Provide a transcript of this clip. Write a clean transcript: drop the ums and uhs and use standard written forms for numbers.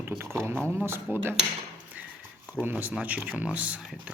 Тут крона у нас буде. Крона, значить, у нас.